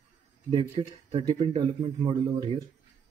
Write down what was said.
DevKit 30-pin development module over here.